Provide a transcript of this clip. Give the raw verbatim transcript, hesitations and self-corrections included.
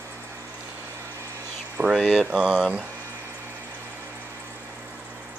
Spray it on.